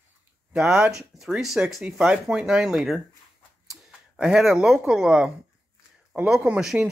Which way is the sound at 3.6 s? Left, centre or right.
Centre.